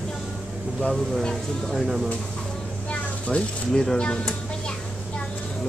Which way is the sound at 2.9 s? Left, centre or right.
Left.